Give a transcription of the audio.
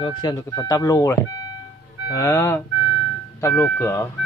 Các bác xem được cái phần táp lô này. Đó, táp lô cửa.